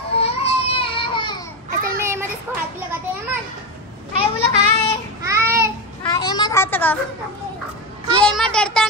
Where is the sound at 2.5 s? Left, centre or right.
Centre.